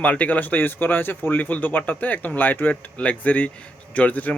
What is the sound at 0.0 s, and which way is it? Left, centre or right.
Speech, centre.